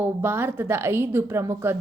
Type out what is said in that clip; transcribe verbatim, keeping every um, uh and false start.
ಭಾರತದ ಐದು ಪ್ರಮುಖ.